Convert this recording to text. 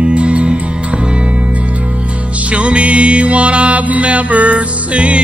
Show me what I've never seen.